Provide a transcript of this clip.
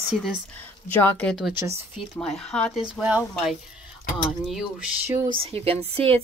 See this jacket, which just fit my hat as well, my new shoes. You can see it.